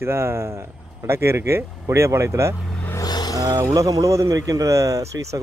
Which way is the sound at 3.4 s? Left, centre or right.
Right.